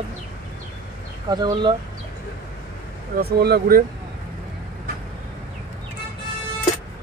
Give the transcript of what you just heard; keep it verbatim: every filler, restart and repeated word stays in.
কাঁচাগোল্লা, রসগোল্লা গুড়ের।